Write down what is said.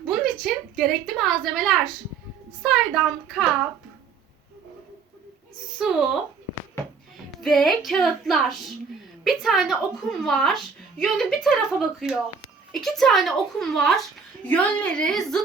Bunun için gerekli malzemeler: saydam kap, su ve kağıtlar. Bir tane okum var, yönü bir tarafa bakıyor. İki tane okum var, yönleri zıt.